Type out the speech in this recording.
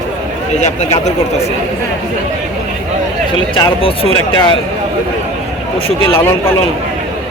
এই যে আপনার আদর করতেছে। আসলে 4 বছর একটা পশুকে লালন পালন।